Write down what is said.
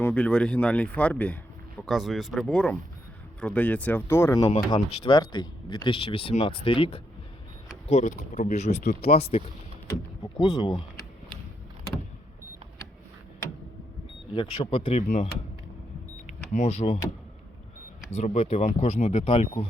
Автомобіль в оригінальній фарбі, показую з прибором. Продається авто Renault Megane 4, 2018 рік. Коротко пробіжусь, тут пластик по кузову. Якщо потрібно, можу зробити вам кожну детальку.